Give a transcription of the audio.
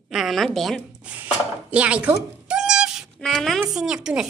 Maman de BM. Les haricots, tout neuf. Maman, monseigneur, tout neuf.